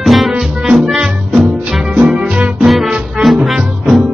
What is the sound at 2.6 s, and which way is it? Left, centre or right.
Music, centre.